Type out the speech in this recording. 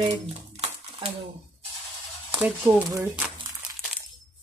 Red cover.